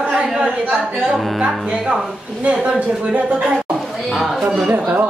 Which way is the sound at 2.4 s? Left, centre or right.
Right.